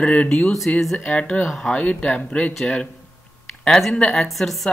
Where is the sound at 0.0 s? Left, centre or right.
Left.